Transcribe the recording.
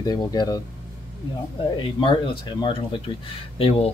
They will get a, you know, let's say a marginal victory. They will.